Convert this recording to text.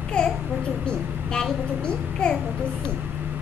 Ke bucu B, dari bucu B ke bucu C.